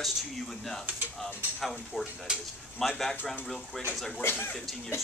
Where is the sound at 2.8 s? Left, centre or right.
Centre.